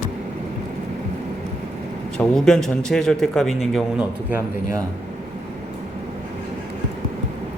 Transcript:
자, 우변 전체의 절대값이 있는 경우는 어떻게 하면 되냐?